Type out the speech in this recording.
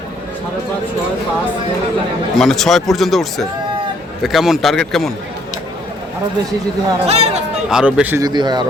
5.5, 6, 5। মানে 6 পর্যন্ত উঠছে। তো কেমন টার্গেট কেমন? আরো বেশি যদি হয় আরো ভালো। আরও বেশি যদি হয় আরও।